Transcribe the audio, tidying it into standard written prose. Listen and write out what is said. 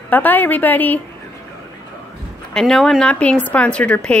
Bye-bye, everybody. And no, I'm not being sponsored or paid.